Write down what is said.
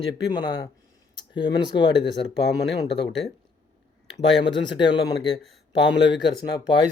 చెప్పి మన హ్యూమన్స్కి వాడేది సార్. పాము అని ఉంటుంది ఒకటి. బాగా ఎమర్జెన్సీ టైంలో మనకి పాములు అవి కరిచిన పాయిజన్.